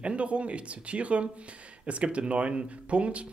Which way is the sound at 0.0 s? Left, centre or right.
Right.